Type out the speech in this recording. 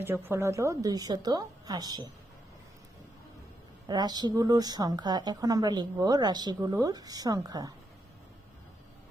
যোগফল হলো 280। রাশিগুলোর সংখ্যা, এখন আমরা লিখব রাশিগুলোর সংখ্যা।